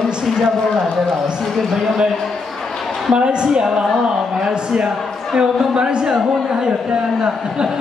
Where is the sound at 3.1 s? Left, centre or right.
Right.